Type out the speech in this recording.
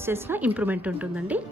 చేసినా ఇంప్రూవ్మెంట్ ఉంటుందండి.